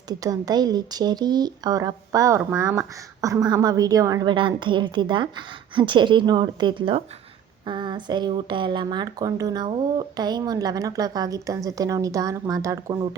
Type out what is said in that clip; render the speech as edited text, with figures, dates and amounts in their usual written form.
ಅಂತ. ಇಲ್ಲಿ ಚೆರಿ ಅವರಪ್ಪ, ಅವ್ರ ಮಾಮ ವೀಡಿಯೋ ಮಾಡಬೇಡ ಅಂತ ಹೇಳ್ತಿದ್ದ, ಚೆರಿ ನೋಡ್ತಿದ್ಲು. ಸರಿ, ಊಟ ಎಲ್ಲ ಮಾಡಿಕೊಂಡು ನಾವು ಟೈಮ್ ಒಂದು 11 ಓ ಕ್ಲಾಕ್ ಆಗಿತ್ತು ಅನಿಸುತ್ತೆ. ನಾವು ನಿಧಾನಕ್ಕೆ ಮಾತಾಡ್ಕೊಂಡು ಊಟ.